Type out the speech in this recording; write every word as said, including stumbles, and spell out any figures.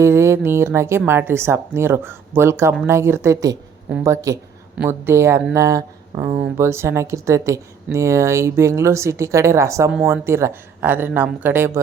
ನೀರಿನಾಗೆ ಮಾಡಿರಿ ಸಪ್ಪು ನೀರು ಬಲು ಕಮ್ನಾಗಿರ್ತೈತೆ ಉಂಬಕ್ಕೆ. ಮುದ್ದೆ ಅನ್ನ ಬಲು ಚೆನ್ನಾಗಿರ್ತೈತೆ. ಈ ಬೆಂಗಳೂರು ಸಿಟಿ ಕಡೆ ರಸಮ್ಮು ಅಂತೀರ, ಆದರೆ ನಮ್ಮ ಕಡೆ.